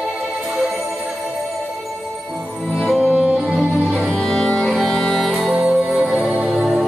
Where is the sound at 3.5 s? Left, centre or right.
Centre.